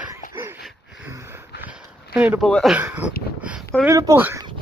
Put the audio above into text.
I need a bullet. I need a bullet.